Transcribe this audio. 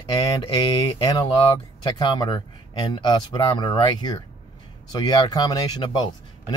And a analog tachometer and speedometer right here. So you have a combination of both. And